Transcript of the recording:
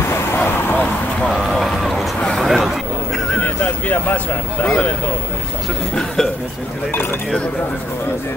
Hoćemo pogledati. Meni je ta zbija bačvar, zato je to.